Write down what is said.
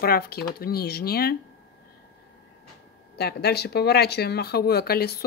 Правки вот в нижнее. Так, дальше поворачиваем маховое колесо.